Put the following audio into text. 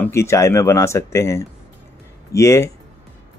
की चाय में बना सकते हैं। ये।